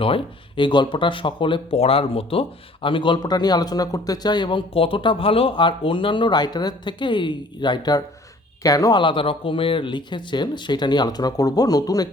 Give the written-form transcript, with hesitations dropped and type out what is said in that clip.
নয়, এই গল্পটা সকলে পড়ার মতো। আমি গল্পটা নিয়ে আলোচনা করতে চাই এবং কতটা ভালো আর অন্যান্য রাইটারের থেকে এই রাইটার কেন আলাদা রকমের লিখেছেন সেটা নিয়ে আলোচনা করব। নতুন।